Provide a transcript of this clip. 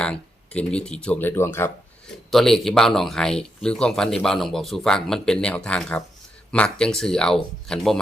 างขึ้นอยู่ที่โชคและดวงครับ ตัวเลขที่บ่าวหนองให้หรือความฝันที่บ่าวหนองบอกสู่ฟังมันเป็นแนวทางครับ มักจังสื่อเอาขันบ่